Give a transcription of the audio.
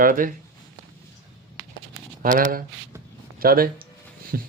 ચા દે. હાલ હાલ, ચા દે.